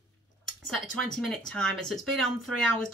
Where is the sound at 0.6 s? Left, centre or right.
Centre.